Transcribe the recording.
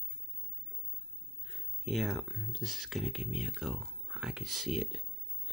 Yeah, this is going to give me a go. I can see it.